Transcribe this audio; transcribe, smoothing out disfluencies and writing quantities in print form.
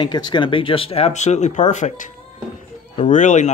Think it's going to be just absolutely perfect. A really